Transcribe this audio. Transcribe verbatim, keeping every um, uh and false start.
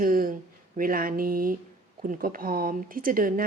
ทิง เวลานี้คุณก็พร้อมที่จะเดินหน้า